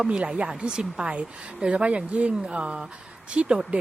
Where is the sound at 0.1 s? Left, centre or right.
Right.